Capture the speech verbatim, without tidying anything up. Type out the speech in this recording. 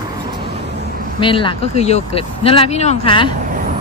เมนหลักก็คือโยเกิร์ตนั่นแหละพี่น้องคะ